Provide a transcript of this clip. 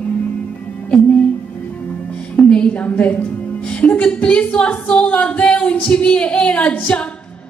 E ne i lamë vetë. Në këtë plis ua solla dheun që vije era gjak.